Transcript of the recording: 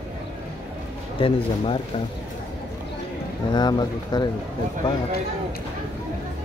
Tenis de marca. Nada más buscar el par.